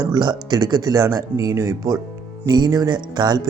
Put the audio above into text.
ഉള്ള തിടുക്കത്തിലാണ് നീനു ഇപ്പോൾ. നീനുവിന് താല്പര്യം.